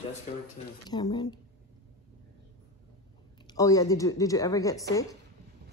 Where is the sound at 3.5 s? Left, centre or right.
Centre.